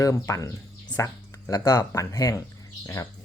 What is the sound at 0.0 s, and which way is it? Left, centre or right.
Speech, left.